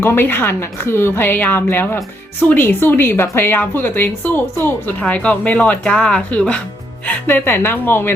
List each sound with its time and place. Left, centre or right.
0.0 s a woman's voice: left
7.3 s a woman's voice: left